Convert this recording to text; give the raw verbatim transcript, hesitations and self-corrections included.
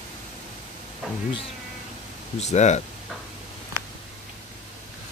Oh, who's, who's that?